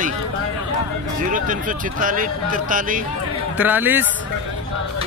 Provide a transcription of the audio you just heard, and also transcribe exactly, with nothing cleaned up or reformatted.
Zero तीन सौ छितालीस तिरतालीस। तिरालीस।